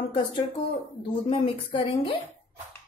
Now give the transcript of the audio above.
हम कस्टर्ड को दूध में मिक्स करेंगे।